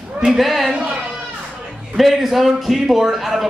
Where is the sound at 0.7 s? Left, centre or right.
Right.